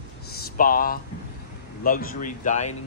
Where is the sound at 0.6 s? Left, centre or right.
Left.